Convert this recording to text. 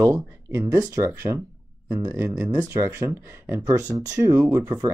In this direction, in this direction, and person 2 would prefer